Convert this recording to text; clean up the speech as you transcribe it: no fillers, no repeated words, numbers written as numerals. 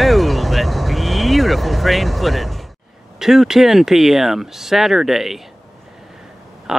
Roll that beautiful train footage. 2:10 p.m. Saturday,